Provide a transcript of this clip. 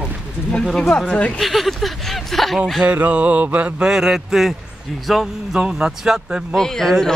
Wielki Wacek. Moherowe berety dziś rządzą nad światem moherowe.